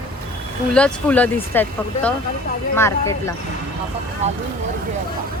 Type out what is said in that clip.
फुलंच फुलं दिसत आहेत फक्त मार्केटला.